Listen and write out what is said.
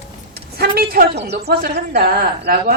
3m 정도 펫을 한다라고.